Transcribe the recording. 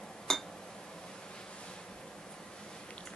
(no speech)